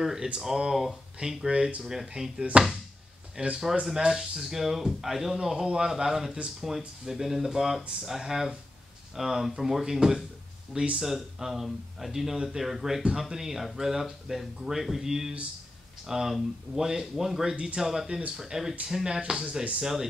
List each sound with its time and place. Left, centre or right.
0.0 s speech: centre
19.4 s speech: right
19.8 s speech: centre